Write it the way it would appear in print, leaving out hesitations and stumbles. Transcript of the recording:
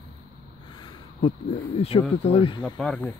Вот еще кто-то ловит. Напарник.